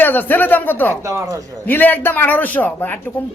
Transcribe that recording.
2000। ছেলের দাম কত? একদম 1800। নিলে একদম 1800। ভাই, একটু কম।